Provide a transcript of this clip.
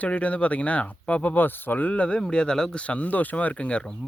சொல்லிட்டு வந்து பார்த்தீங்கன்னா, அப்பப்பப்பா சொல்லவே முடியாத அளவுக்கு சந்தோஷமாக இருக்குங்க. ரொம்ப.